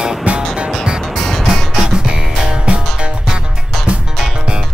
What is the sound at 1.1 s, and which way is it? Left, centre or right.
Music, centre.